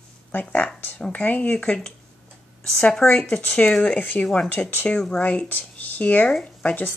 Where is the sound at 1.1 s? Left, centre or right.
Left.